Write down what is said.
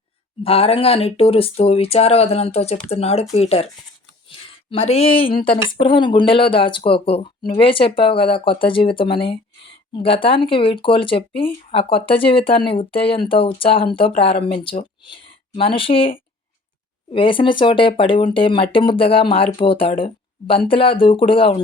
భారంగా నిట్టూరుస్తూ విచారవదనంతో చెప్తున్నాడు పీటర్. మరీ ఇంత నిస్పృహను గుండెలో దాచుకోకు. నువ్వే చెప్పావు కదా కొత్త జీవితమని. గతానికి వీడ్కోలు చెప్పి ఆ కొత్త జీవితాన్ని ఉత్తేజంతో, ఉత్సాహంతో ప్రారంభించు. మనిషి వేసిన చోటే పడి ఉంటే మట్టి ముద్దగా మారిపోతాడు. బంతిలా దూకుడుగా.